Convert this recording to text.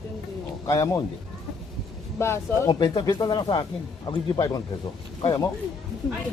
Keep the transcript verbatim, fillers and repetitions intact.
Oh, kaya mo, hindi? Baso? Oh, benta, benta na lang sa akin. I'll give you five hundred peso. Kaya mo?